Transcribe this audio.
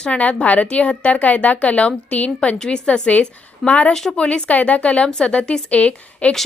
ठाण्यात भारतीय हत्यार कायदा कलम 325 तसेच महाराष्ट्र पोलीस कायदा कलम 37(1), 100.